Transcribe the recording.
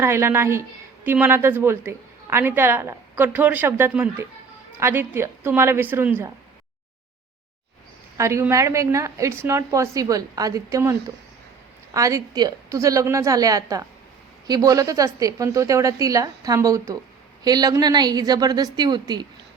राहिला नाही, ती मनातच बोलते आणि त्याला कठोर शब्दात म्हणते, आदित्य, तू मला विसरून जा. Are you mad, मेघना? It's not possible, Aditya म्हणतो. आदित्य, तुझं लग्न झालंय आता. ही बोलतच असते, पण तो तेवढा तिला थांबवतो. हे लग्न नाही, ही जबरदस्ती होती.